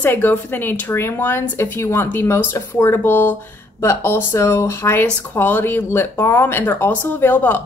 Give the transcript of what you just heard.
Say go for the Naturium ones if you want the most affordable but also highest quality lip balm, and they're also available at